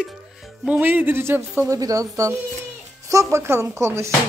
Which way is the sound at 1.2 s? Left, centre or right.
Right.